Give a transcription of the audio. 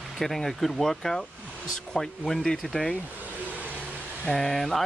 Getting a good workout. It's quite windy today, and I